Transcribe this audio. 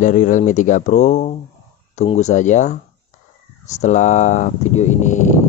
Dari Realme 3 Pro, tunggu saja setelah video ini.